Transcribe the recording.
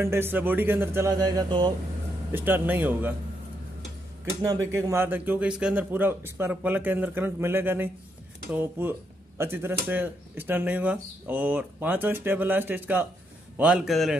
Current इससे body के अंदर चला जाएगा तो स्टार्ट नहीं होगा, कितना भी किक मार दे, क्योंकि इसके अंदर पूरा स्पार्क प्लग के अंदर करंट मिलेगा नहीं तो अच्छी तरह से स्टार्ट नहीं होगा। और पांचवा स्टेप लास्ट इसका वाल।